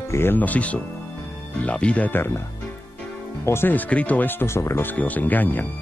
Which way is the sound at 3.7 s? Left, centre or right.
Left.